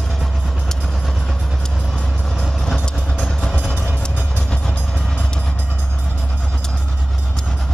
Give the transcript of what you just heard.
(no speech)